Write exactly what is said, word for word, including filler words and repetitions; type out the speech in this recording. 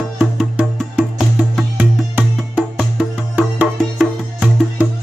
(no speech)